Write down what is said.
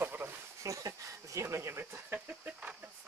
Ген ген.